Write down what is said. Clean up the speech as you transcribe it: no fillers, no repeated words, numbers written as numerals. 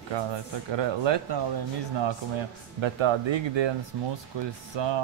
Kā lai saka, letāliem iznākumiem, bet tādi ikdienas muskuļu sāpes.